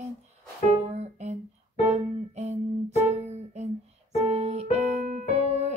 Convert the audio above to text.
And 4 and 1 and 2 and 3 and 4.